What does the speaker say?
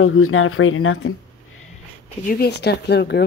Who's not afraid of nothing. Did you get stuck, little girl?